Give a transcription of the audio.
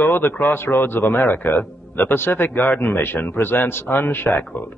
The Crossroads of America, the Pacific Garden Mission presents Unshackled.